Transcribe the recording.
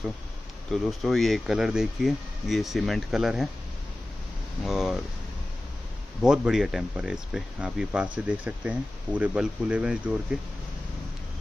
तो दोस्तों ये कलर देखिए, ये सीमेंट कलर है और बहुत बढ़िया टेम्पर है इस पर। आप ये पास से देख सकते हैं, पूरे बल्ब खुले हुए हैं इस डोर के।